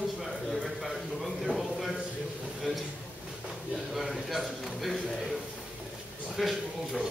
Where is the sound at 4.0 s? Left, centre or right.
Centre.